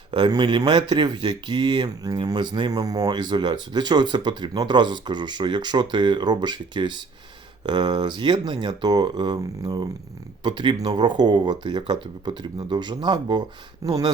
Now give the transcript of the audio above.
Міліметрів, які ми знімемо ізоляцію. Для чого це потрібно? Одразу скажу, що якщо ти робиш якесь з'єднання, то ну, потрібно враховувати, яка тобі потрібна довжина, бо, ну, не